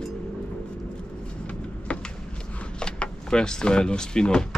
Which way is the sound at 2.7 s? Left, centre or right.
Left.